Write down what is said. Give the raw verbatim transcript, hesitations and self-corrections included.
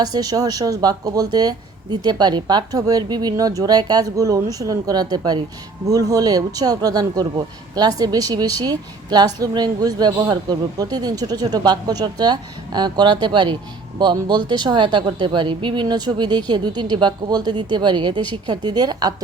ক্লাসে সহজ সহজ বাক্য বলতে দিতে পারি। পাঠ্য বইয়ের বিভিন্ন জোড়ায় কাজগুলো অনুশীলন করাতে পারি। ভুল হলে উৎসাহ প্রদান করব। ক্লাসে বেশি বেশি ক্লাসরুম ল্যাঙ্গুয়েজ ব্যবহার করব। প্রতিদিন ছোট ছোট বাক্য চর্চা করাতে পারি, বলতে সহায়তা করতে পারি। বিভিন্ন ছবি দেখিয়ে দু তিনটি বাক্য বলতে দিতে পারি। এতে শিক্ষার্থীদের আত্ম।